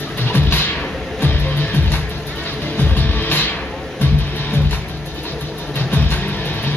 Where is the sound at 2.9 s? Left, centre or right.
Left.